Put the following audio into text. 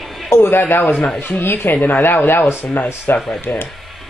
Oh, that was nice. You can't deny that. That was some nice stuff right there.